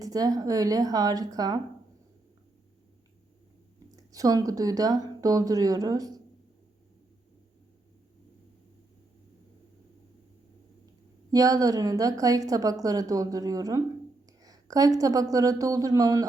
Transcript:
De öyle harika. Son kutuyu da dolduruyoruz. Yağlarını da kayık tabaklara dolduruyorum. Kayık tabaklara doldurmamın